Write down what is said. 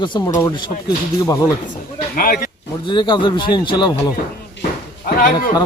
কাছে মোটামুটি সব কিছুর দিকে ভালো লাগছে। মসজিদের কাজের বিষয়ে ইনশাল্লাহ ভালো, মানে খারাপ।